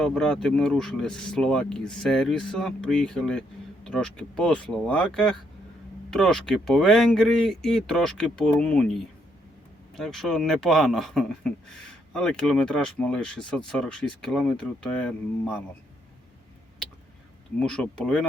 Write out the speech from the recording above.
Брати, ми рушили з Словакії з сервісу, приїхали трошки по Словаках, трошки по Венгрії і трошки по Румунії. Так що непогано. Але кілометраж малий, 646 кілометрів, то є мало. Тому що половина.